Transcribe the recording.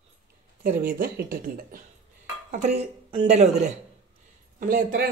ചിരവിയത് ഇട്ടിട്ടുണ്ട്. അത്രയും ഉണ്ടല്ലോ ഇതിൽ. നമ്മൾ എത്ര